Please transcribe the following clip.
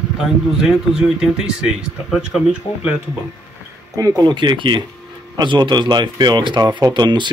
Tá em 286, tá praticamente completo o banco. Como coloquei aqui as outras LiFePO que estava faltando no